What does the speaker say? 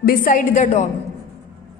Beside the dog.